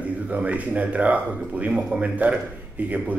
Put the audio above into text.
Instituto de Medicina del Trabajo que pudimos comentar y que pudimos.